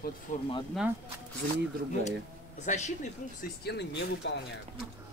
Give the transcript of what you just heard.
Платформа одна, за ней другая. Ну, защитные функции стены не выполняют.